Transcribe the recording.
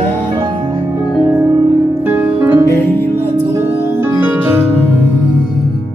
Ẹ̀yin la tóbi jù.